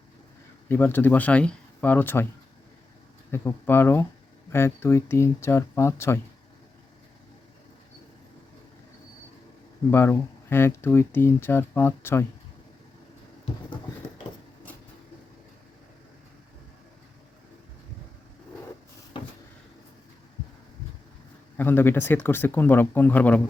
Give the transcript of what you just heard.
এবার যদি বসাই 12 6, দেখো 12 1 2 3 4 5 6, 12 1 2 3 4 5 6। এখন দেখো এটা সেট করছে কোন বরাবর, কোন ঘর বরাবর।